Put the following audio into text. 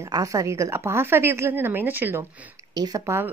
ஆசாரியர்கள். அப்ப ஆசாரியர்கள் நம்ம என்ன சொல்லுவோம்? ஏசப்பா.